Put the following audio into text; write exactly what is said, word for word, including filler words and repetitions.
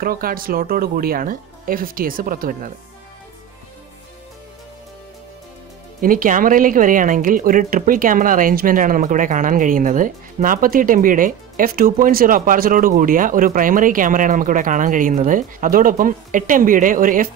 Micro card സ്ലോട്ടോട് കൂടിയാണ് A fifty S പുറത്തു വരുന്നത്. ഇനി ക്യാമറയിലേക്ക് വരികയാണെങ്കിൽ ഒരു triple camera arrangement ആണ് നമുക്കിവിടെ കാണാൻ കഴിയുന്നത്. നാൽപ്പത്തിയെട്ട് എം ബിയുടെ F two point zero അപ്പാർച്ചറോട് കൂടിയ ഒരു പ്രൈമറി ക്യാമറയാണ് നമുക്കിവിടെ കാണാൻ കഴിയുന്നത്. അതോടൊപ്പം എട്ട് എം ബിയുടെ ഒരു എഫ്